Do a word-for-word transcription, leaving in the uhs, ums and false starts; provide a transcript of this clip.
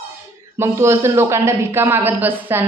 मग तू अजून लोकांना भिका मागत बसता.